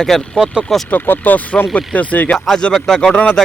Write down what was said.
দেখেন কত কষ্ট, কত শ্রম করতেছে। আজব একটা ঘটনা।